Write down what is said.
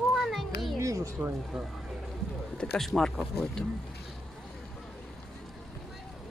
Вон они. Я вижу, что они там. Это кошмар какой-то.